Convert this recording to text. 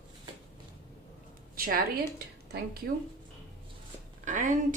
Chariot, thank you. And